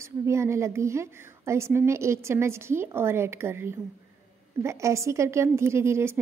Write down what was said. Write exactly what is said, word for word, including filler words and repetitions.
खुशबू भी आने लगी है। और इसमें मैं एक चम्मच घी और ऐड कर रही हूँ। ऐसे करके हम धीरे धीरे इसमें।